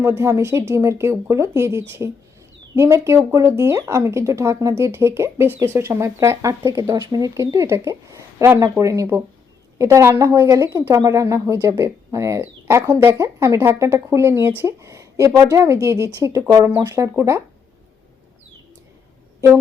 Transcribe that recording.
মধ্যে আমি সেই ডিমের কিউবগুলো দিয়ে দিচ্ছি। ডিমের কিউবগুলো দিয়ে আমি কিন্তু ঢাকনা দিয়ে ঢেকে বেশ কিছু সময় প্রায় 8 থেকে 10 মিনিট কিন্তু এটাকে রান্না করে নিব। এটা রান্না হয়ে গেলে কিন্তু আমার রান্না হয়ে যাবে। মানে এখন দেখেন আমি ঢাকনাটা খুলে নিয়েছি। এ পর্যায়ে আমি দিয়ে দিচ্ছি একটু গরম মশলার গুঁড়া এবং